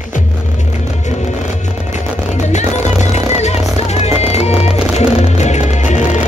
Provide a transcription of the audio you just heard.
이건 아무 감동 없는 love story.